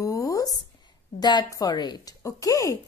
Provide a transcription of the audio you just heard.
Use that for it. Okay.